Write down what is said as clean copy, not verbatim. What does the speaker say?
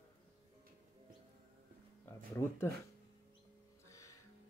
A bruta.